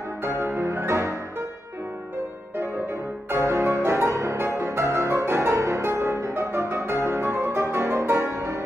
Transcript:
(no speech)